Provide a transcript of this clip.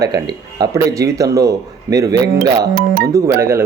అప్పుడే జీవితంలో మీరు వేగంగా ముందుకు వెళ్ళగలరు.